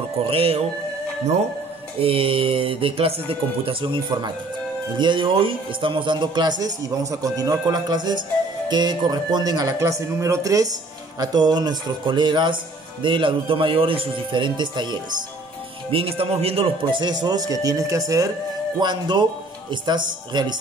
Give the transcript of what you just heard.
Correo, ¿no? De clases de computación informática. El día de hoy estamos dando clases y vamos a continuar con las clases que corresponden a la clase número 3 a todos nuestros colegas del adulto mayor en sus diferentes talleres. Bien, estamos viendo los procesos que tienes que hacer cuando estás realizando.